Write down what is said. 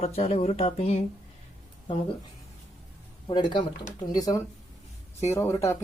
കുറച്ചാലേ ഒരു ടാപ്പിങ് നമുക്ക് ഇവിടെ എടുക്കാൻ പറ്റുള്ളൂ. 27 0 ഒരു ടാപ്പിംഗ്.